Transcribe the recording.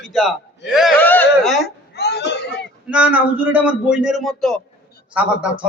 কিটা? হ্যাঁ? না না হুজুর, এটা আমার বইনের মতো। সাফার দাঁত।